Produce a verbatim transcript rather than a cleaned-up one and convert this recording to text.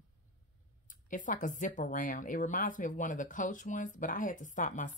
It's like a zip around. It reminds me of one of the Coach ones, but I had to stop myself.